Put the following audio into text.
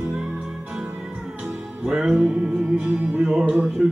When we are together.